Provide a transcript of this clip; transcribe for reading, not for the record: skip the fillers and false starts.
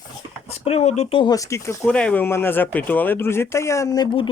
З приводу того, скільки курей ви в мене запитували, друзі, та я не буду.